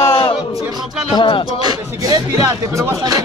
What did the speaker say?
Si enrocás la cogote, si querés tirate, pero vas a ver.